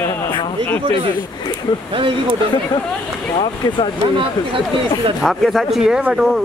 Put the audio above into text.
एक ही photo ma'am, एक ही photo आपके साथ। आपके साथ चाहिए बट वो।